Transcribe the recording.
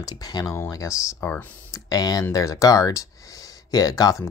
Empty panel, I guess, and there's a guard. Yeah, Gotham.